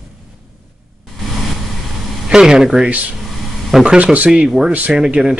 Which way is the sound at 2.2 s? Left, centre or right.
Centre.